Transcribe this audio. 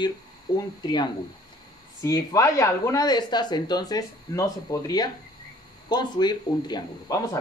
Un triángulo. Si falla alguna de estas, entonces no se podría construir un triángulo. Vamos a